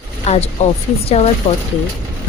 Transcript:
আজ অফিস যাওয়ার পথে।